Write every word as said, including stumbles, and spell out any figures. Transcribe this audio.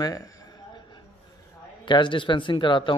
मैं cash dispensing कराता हूँ।